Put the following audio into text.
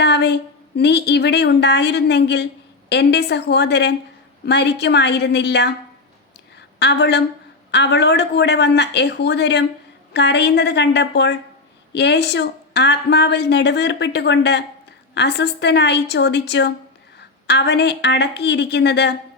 കർത്താവേ, നീ ഇവിടെ ഉണ്ടായിരുന്നെങ്കിൽ എന്റെ സഹോദരൻ മരിക്കുമായിരുന്നില്ല. അവളും അവളോട് കൂടെ വന്ന യഹൂദരും കരയുന്നത് കണ്ടപ്പോൾ യേശു ആത്മാവിൽ നെടുവീർപ്പിട്ടുകൊണ്ട് അസ്വസ്ഥനായി ചോദിച്ചു, അവനെ അടക്കിയിരിക്കുന്നത്